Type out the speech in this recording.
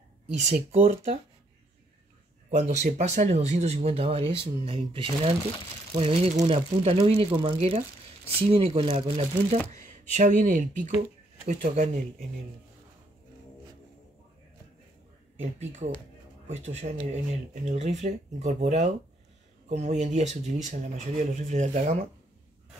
Y se corta cuando se pasa los 250 bares, es una impresionante. Bueno, viene con una punta, no viene con manguera, sí viene con la punta. Ya viene el pico puesto acá en el pico puesto ya en el rifle, incorporado, como hoy en día se utilizan la mayoría de los rifles de alta gama.